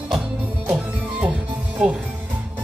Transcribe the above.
Of of of.